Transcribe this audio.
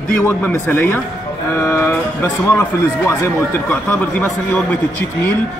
دي وجبة مثاليه، بس مرة في الأسبوع زي ما قلت لكم. اعتبر دي مثلا إيه وجبة ال cheat meal.